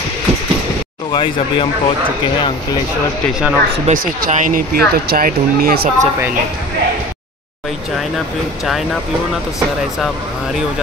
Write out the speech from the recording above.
तो गाइस अभी हम पहुंच चुके हैं अंकलेश्वर स्टेशन और सुबह से चाय नहीं पिए तो चाय ढूंढनी है सबसे पहले। भाई चाय ना पियो ना तो सर ऐसा भारी हो जाता।